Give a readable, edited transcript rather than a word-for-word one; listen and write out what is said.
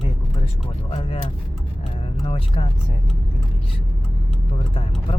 Деяку перешкоду, а для новачка це тим більше. Повертаємо.